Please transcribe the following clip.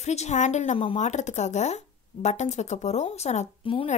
Fridge handle நம்ம மாட்டுறதுக்காக buttons வைக்க போகிறோம். ஸோ நான் 3